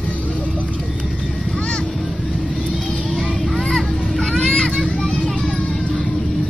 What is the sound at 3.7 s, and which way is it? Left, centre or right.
Children playing, left.